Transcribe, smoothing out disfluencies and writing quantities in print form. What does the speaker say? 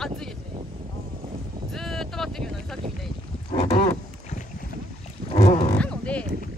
暑いですね。ずーっと待ってるような、さっきみたいに。なので。